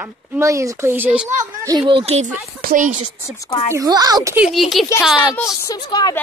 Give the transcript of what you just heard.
Millions of pleases. He will give. Please just subscribe. I'll give you gift cards. Subscribers.